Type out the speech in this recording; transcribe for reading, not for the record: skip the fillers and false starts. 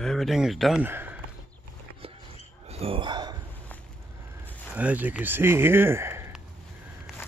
Everything is done. So, as you can see here,